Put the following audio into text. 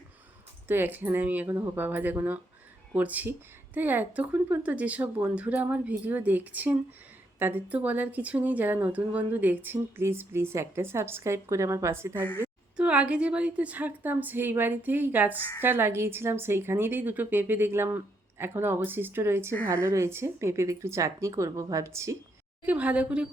তো এখানে আমি এখন হোপা ভাজাগুলো করছি। তাই এতক্ষণ পর্যন্ত যেসব বন্ধুরা আমার ভিডিও দেখছেন তাদের তো বলার কিছু নেই, যারা নতুন বন্ধু দেখছেন প্লিজ প্লিজ একটা সাবস্ক্রাইব করে আমার পাশে থাকবে। তো আগে যে বাড়িতে থাকতাম সেই বাড়িতেই গাছটা লাগিয়েছিলাম, সেইখানেই দুটো পেঁপে দেখলাম এখনও অবশিষ্ট রয়েছে, ভালো রয়েছে। পেঁপের একটু চাটনি করব ভাবছি। ভালো করে।